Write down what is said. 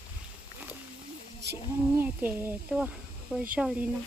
Chỉ muaj nyiaj ces tuaj ua zog li no.